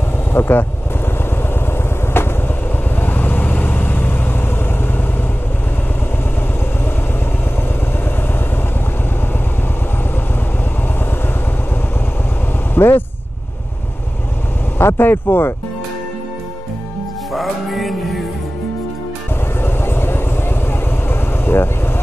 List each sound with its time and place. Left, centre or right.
0.3 s speech: left
2.1 s vehicle: left
12.7 s speech: left
14.8 s speech: left
17.3 s music: centre
19.6 s vehicle: left